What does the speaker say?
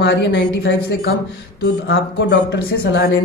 आ रही है 95 से कम, तो आपको डॉक्टर से सलाह लेनी।